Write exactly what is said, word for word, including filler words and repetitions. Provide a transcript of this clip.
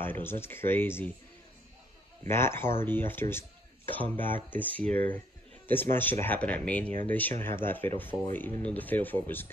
Titles. That's crazy. Matt Hardy, after his comeback this year. This match should have happened at Mania. They shouldn't have that Fatal four, even though the Fatal four was